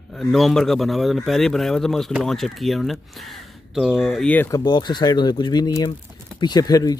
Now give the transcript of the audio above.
नवंबर का बना हुआ है, उन्होंने पहले ही बनाया हुआ था, मगर उसको लॉन्च अप किया उन्होंने। तो ये इसका बॉक्स है, साइड में कुछ भी नहीं है, पीछे फिर भी।